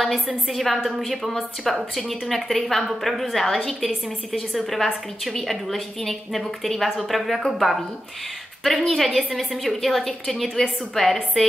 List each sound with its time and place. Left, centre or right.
0.5 s a woman's voice: centre